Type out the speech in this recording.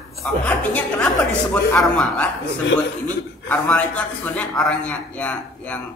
Artinya kenapa disebut armalah? Disebut ini armalah itu artinya sebenarnya orang yang.